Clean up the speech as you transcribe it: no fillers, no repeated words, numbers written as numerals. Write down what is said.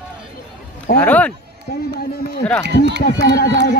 अरुण सही मायने में जीत का सहरा जाएगा।